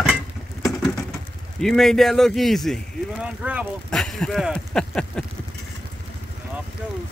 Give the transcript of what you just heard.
You made that look easy. Even on gravel, not too bad. And off it goes.